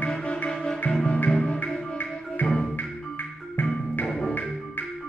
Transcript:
(no speech)